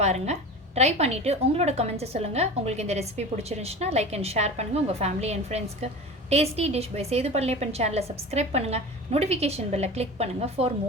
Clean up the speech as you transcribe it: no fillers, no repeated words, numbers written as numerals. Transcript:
பாருங்கள். ட்ரை பண்ணிவிட்டு உங்களோட கமெண்ட்ஸை சொல்லுங்கள். உங்களுக்கு இந்த ரெசிபி பிடிச்சிருந்துச்சுன்னா like and share பண்ணுங்கள் உங்கள் ஃபேமிலி அண்ட் ஃப்ரெண்ட்ஸ்க்கு. Tasty dish by Sethu Palaniappan சேனலை சப்ஸ்கிரைப் பண்ணுங்கள். நோட்டிஃபிகேஷன் பெல்லை கிளிக் பண்ணுங்கள் ஃபார்.